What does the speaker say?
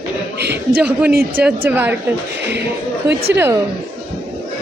যখন ইচ্ছা হচ্ছে বার কর। খুচরো।